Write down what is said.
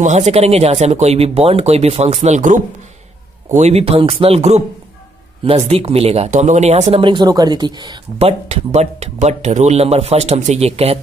वहां से करेंगे जहां से हमें कोई भी बॉन्ड, कोई भी फंक्शनल ग्रुप नजदीक मिलेगा। तो हम लोगों ने यहां से नंबरिंग शुरू कर दी थी। But rule number first हमसे ये कहता